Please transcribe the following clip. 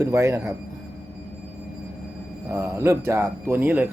ขึ้นไว้นะครับ เริ่มจากตัวนี้เลย